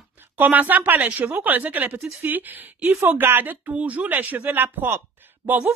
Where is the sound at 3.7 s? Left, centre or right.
Right.